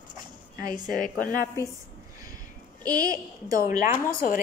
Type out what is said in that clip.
Ahí se ve con lápiz. Y doblamos sobre